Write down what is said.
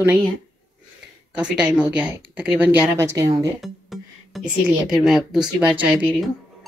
तो नहीं है, काफ़ी टाइम हो गया है, तकरीबन 11 बज गए होंगे, इसीलिए फिर मैं दूसरी बार चाय पी रही हूँ।